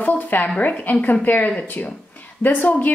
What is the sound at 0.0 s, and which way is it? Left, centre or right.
A woman's voice, left.